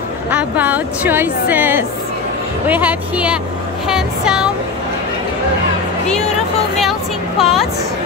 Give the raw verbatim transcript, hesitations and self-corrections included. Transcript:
About choices. We have here handsome, beautiful melting pot.